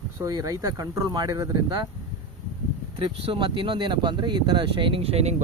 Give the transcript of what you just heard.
So ಈ ರೈತ control ಮಾಡಿರೋದ್ರಿಂದ ಥ್ರಿಪ್ಸು ಮತ್ತು ಇನ್ನೊಂದೇನಪ್ಪ ಅಂದರೆ ಈ ಥರ ಶೈನಿಂಗ್ ಶೈನಿಂಗ್.